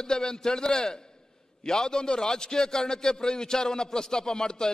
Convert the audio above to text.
ಇದ್ದೇವೆ ಅಂತ ಹೇಳಿದ್ರೆ ಯಾವುದೊಂದು ರಾಜಕೀಯ ಕಾರಣಕ್ಕೆ ವಿಚಾರವನ್ನ ಪ್ರಸ್ತಾಪ ಮಾಡ್ತಾ.